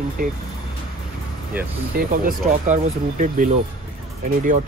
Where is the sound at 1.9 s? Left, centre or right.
Right.